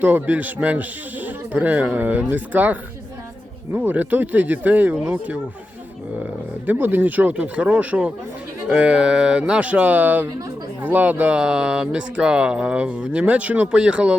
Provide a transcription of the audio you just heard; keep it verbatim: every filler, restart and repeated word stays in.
То більш-менш при е, мізках. Ну, рятуйте дітей, онуків. Е, Не буде нічого тут хорошого. Е, наша влада міська в Німеччину поїхала.